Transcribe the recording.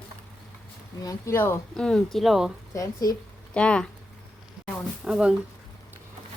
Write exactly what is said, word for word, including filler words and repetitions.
มีหยังกิโล อืมจิโร่ แสนสิบ จ้า เอาเบิ่ง